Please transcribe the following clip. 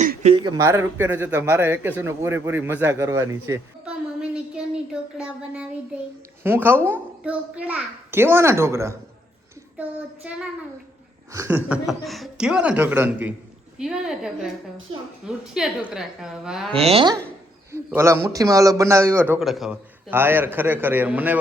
એ કે મારે રૂપિયાનો જોતા, મારે વેકેશન પૂરેપૂરી મજા કરવાની છે. પપ્પા, મમ્મીને કયો ની ઢોકળા બનાવી દે. હું ખાવું? ઢોકળા. કેવાના ઢોકળા? તો ચણાના. કેવાના ઢોકળા ને કઈ? કેવાના ઢોકળા ખાવા? મુઠિયા ઢોકળા ખાવા, વાહ. હે, ઓલા મુઠ્ઠીમાં ઓલા બનાવી એવા ઢોકળા ખાવા. હા યાર, ખરેખર યાર મને.